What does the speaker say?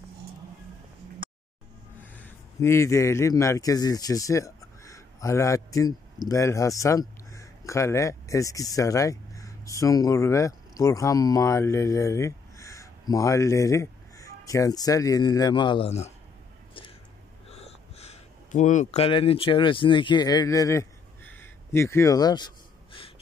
Niğdeli Merkez İlçesi Alaaddin Belhasan Kale, Eskisaray, Sungur ve Burhan mahalleleri kentsel yenileme alanı. Bu kalenin çevresindeki evleri yıkıyorlar.